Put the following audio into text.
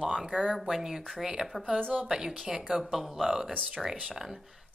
Longer when you create a proposal, but you can't go below this duration.